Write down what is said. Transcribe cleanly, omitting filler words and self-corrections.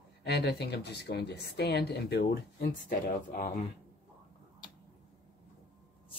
And I think I'm just going to stand and build instead of